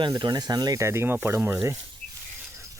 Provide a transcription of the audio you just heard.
வந்துட்டோடனே sunlight அதிகமாக படும்பொழுது.